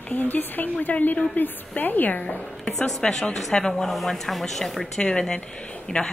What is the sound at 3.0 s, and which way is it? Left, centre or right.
A woman's voice, left.